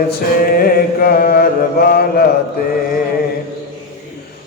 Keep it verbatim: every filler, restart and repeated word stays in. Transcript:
কারবালাতে।